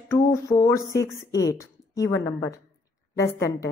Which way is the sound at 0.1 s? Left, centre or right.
Centre.